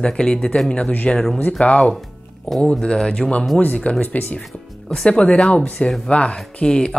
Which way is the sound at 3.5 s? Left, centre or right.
Left.